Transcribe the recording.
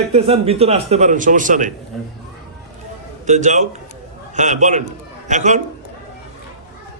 দেখতে চান ভিতরে আসতে পারেন, সমস্যা নেই। তো যাও, হ্যাঁ বলেন এখন।